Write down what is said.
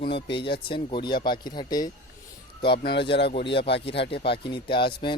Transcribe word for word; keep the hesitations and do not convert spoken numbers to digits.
পেয়ে যাচ্ছেন গড়িয়া পাখির হাটে। তো আপনারা যারা গড়িয়া পাখির হাটে পাখি নিতে আসবেন।